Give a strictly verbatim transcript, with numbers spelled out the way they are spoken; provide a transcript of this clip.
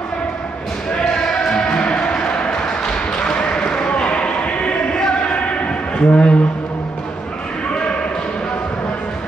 Three.